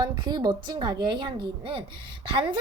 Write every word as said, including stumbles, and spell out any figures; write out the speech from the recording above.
그 멋진 가게의 향기는 반세.